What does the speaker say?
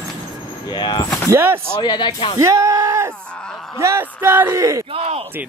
Yeah. Yes! Oh yeah, that counts. Yes! Yes, Daddy! Go! Dude,